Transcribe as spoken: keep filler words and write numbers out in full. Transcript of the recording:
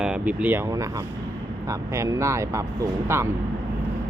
บีบเลี้ยวนะครับ ปรับแฮนด์ได้ปรับสูงต่ำ